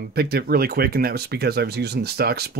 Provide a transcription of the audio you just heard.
Picked it really quick, and that was because I was using the stock spool.